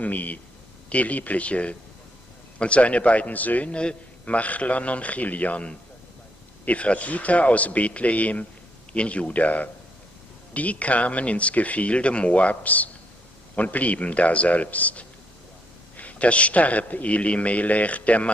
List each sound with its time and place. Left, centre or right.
0.0 s a man's voice: left